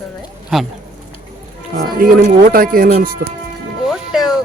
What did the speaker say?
ಹಾಂ. ಈಗ ನಿಮ್ಗೆ ಓಟ್ ಹಾಕಿ ಏನು ಅನಿಸ್ತು? ವೋಟ್.